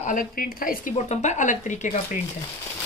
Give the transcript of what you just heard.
अलग प्रिंट था, इसकी बॉटम पर अलग तरीके का प्रिंट है।